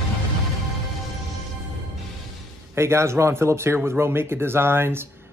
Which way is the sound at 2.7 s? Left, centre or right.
Right.